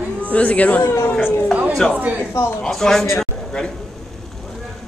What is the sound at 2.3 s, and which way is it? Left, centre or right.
Speech, left.